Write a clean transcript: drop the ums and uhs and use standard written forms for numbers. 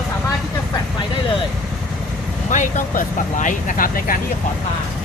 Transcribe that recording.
สามารถที่จะแฟลชไฟได้เลย ไม่ต้องเปิดสปอตไลท์นะครับในการที่จะขอทาง